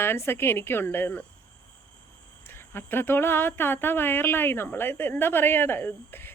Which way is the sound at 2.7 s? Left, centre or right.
Left.